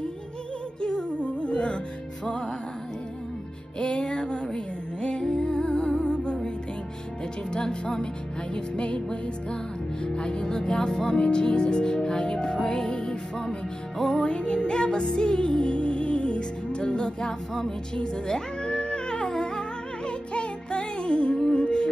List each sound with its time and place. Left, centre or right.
0.7 s music: left
3.8 s music: left
7.5 s music: centre